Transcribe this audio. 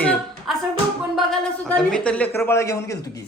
असं डोकून बघायला सुद्धा नाही. आता मी तर लेकरं बाळा घेऊन गेलतो की.